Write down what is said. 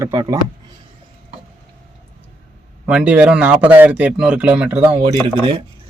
பார்க்கலாம். வண்டி வெறும் 40,800 கிலோமீட்டர் தான் ஓடி இருக்குது.